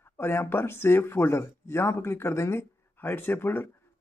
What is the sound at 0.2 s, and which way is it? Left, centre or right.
Speech, left.